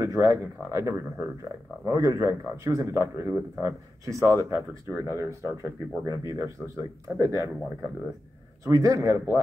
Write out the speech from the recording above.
To Dragon Con. I'd never even heard of Dragon Con. Why don't we go to Dragon Con? She was into Doctor Who at the time. She saw that Patrick Stewart and other Star Trek people were going to be there, so she's like, I bet Dad would want to come to this. So we did, and we had a blast.